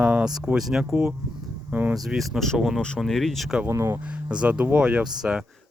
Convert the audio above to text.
Сквозняку. Звісно, що воно що не річка, воно задуває все.